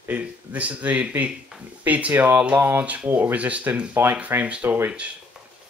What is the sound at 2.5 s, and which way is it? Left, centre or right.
Speech, right.